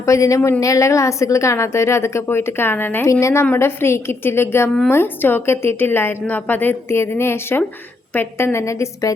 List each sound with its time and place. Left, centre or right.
0.0 s a woman's voice: left
3.1 s a woman's voice: left